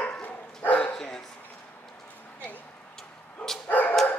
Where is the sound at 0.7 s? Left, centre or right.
Left.